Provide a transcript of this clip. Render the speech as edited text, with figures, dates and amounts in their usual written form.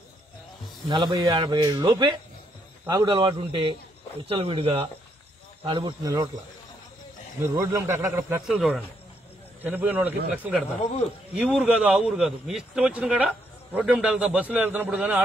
40-50 ఏళ్ళ లోపే తాగుడు అలవాటు ఉంటే విచ్చలవిడిగా తాళిబొట్టు నిలవట్ల. మీరు రోడ్లు అంటే అక్కడక్కడ ఫ్లెక్స్లు చూడండి, చనిపోయిన వాళ్ళకి ఫ్లెక్స్లు కడతారు. ఈ ఊరు కాదు ఆ ఊరు కాదు, మీ ఇష్టం వచ్చిన కాడ రోడ్డు వెళ్తా, బస్సులో వెళ్తున్నప్పుడు కానీ.